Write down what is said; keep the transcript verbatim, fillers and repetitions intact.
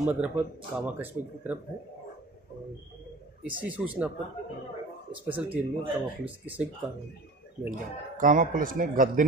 मोहम्मद रफत कामा कस्बे की तरफ है और इसी सूचना पर स्पेशल टीम ने कामा पुलिस की संयुक्त कार्रवाई में अंजाम। कामा पुलिस ने गत दिन।